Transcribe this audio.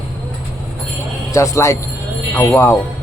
Just like wow.